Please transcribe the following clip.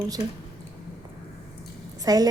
છે. સાયલેન્ટ.